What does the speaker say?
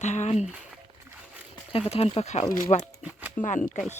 ทาน สังฆทานพระเขาอยู่วัดบ้านใกล้